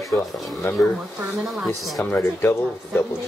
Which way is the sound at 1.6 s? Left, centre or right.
Centre.